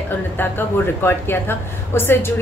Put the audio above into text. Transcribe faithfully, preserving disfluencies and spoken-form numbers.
लता का वो रिकॉर्ड किया था, उससे जुड़ी।